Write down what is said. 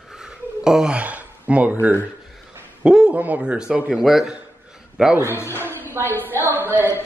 Oh, I'm over here. Woo, I'm over here soaking wet. That was I ain't by yourself, but.